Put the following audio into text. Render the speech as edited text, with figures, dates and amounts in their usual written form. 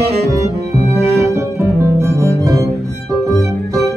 (no speech)